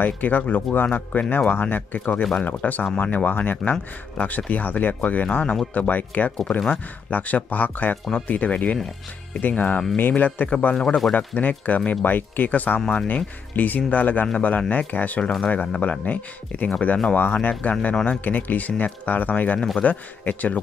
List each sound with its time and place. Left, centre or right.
0.0 s speech: left